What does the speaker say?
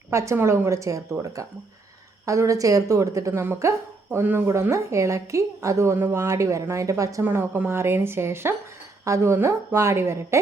പച്ചമുളകും കൂടെ ചേർത്ത് കൊടുക്കാം. അതുകൂടെ ചേർത്ത് കൊടുത്തിട്ട് നമുക്ക് ഒന്നും കൂടെ ഒന്ന് ഇളക്കി അതും ഒന്ന് വാടി വരണം. അതിന്റെ പച്ചമണമൊക്കെ മാറിയതിന് ശേഷം അതും ഒന്ന് വാടി വരട്ടെ.